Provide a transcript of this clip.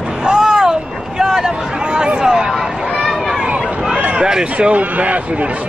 Oh, God, that was awesome. That is so massive. It's